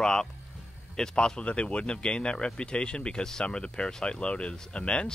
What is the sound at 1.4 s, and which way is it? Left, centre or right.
Speech, left.